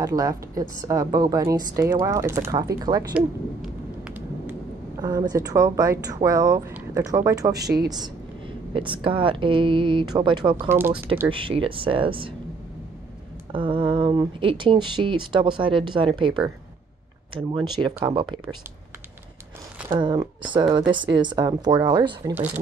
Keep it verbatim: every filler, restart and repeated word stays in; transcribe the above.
Left. It's uh, Bo Bunny Stay a While. It's a coffee collection. Um, it's a twelve by twelve. They're twelve by twelve sheets. It's got a twelve by twelve combo sticker sheet, it says. Um, eighteen sheets, double-sided designer paper, and one sheet of combo papers. Um, so this is um, four dollars. If anybody's